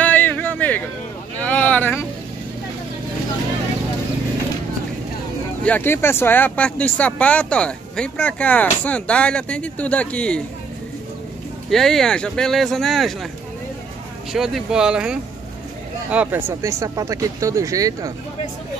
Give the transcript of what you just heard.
Aí, viu, amigo? Na hora, viu? E aqui, pessoal, é a parte dos sapatos, ó. Vem pra cá, sandália, tem de tudo aqui. E aí, Ângela, beleza, né, Ângela? Show de bola, viu? Ó, pessoal, tem sapato aqui de todo jeito, ó.